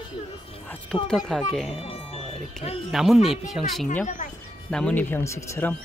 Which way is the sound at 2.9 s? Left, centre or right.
Centre.